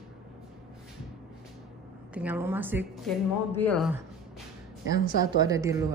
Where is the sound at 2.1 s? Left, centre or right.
Centre.